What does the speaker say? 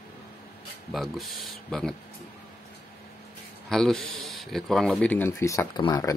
Bagus banget. Halus ya, kurang lebih dengan Visat kemarin.